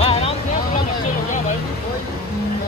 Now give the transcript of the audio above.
आराम से थोड़ा बच्चे लोग हैं भाई।